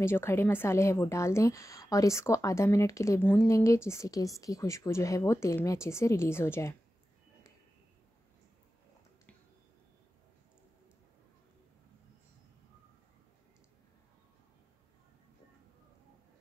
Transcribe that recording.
जो खड़े मसाले हैं वो डाल दें और इसको आधा मिनट के लिए भून लेंगे, जिससे कि इसकी खुशबू जो है वो तेल में अच्छे से रिलीज़ हो जाए।